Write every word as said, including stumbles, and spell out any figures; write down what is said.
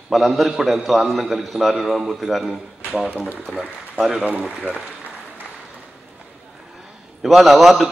మనందరికీ కూడా ఎంతో ఆనందం కలిగిస్తున్న ఆర్వి రమణమూర్తి గారిని స్వాగతం పలుకుతున్నాను. ఆర్వి రమణమూర్తి గారు ఇవాళ అవార్డు.